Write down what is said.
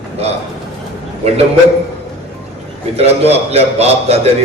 हा, म्हणलं मग मित्रांनो, आपल्या बाप दाद्यांनी.